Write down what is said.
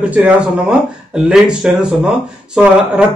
பிரிச்சு யார் சொன்னோமோ லேன்ஸ்டர்னு சொன்னோம். ஸோ.